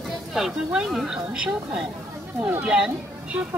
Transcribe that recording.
北部湾银行收款5元，支付。